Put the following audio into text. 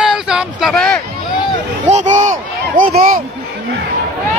Alle sammen, slap af! Ro på! Ro på!